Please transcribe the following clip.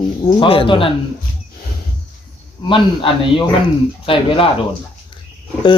เพราะตัวนั้น มันอันนี้อยู่มันใช้เวลาโดน เอ